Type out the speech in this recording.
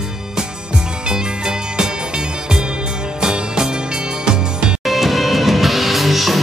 (no speech)